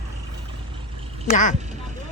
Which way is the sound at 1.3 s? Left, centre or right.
Left.